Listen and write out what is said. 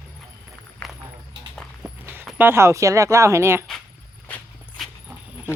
ป้าเฒ่าเขียนแรกเล่าให้แน่